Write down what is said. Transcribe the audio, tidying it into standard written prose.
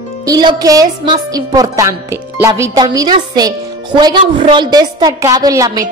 Y lo que es más importante, la vitamina C juega un rol destacado en la